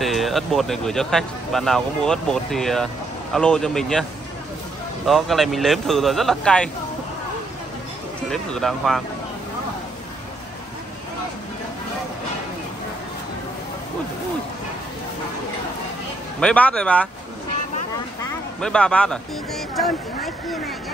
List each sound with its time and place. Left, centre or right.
0.0 s speech: centre
5.0 s speech: centre
8.3 s speech: centre
16.3 s speech: centre
18.6 s speech: centre